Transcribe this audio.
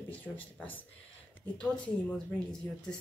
Bedroom slippers. The third thing you must bring is your.